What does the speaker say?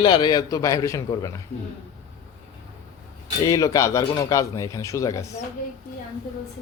আর এত ভাইব্রেশন করবে না। এই হলো কাজ, আর কোনো কাজ নাই এখানে, সোজা কাজ। কি আনতে বলছি?